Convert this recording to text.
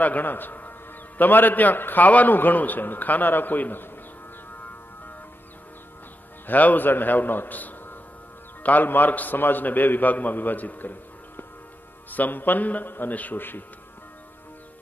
ઘણા છે. તમારે ત્યાં ખાવાનું ઘણું છે અને ખાનારા કોઈ નથી. Haves and have nots. Karl Marx સમાજને બે વિભાગમાં વિભાજિત કરે, સંપન્ન અને શોષિત.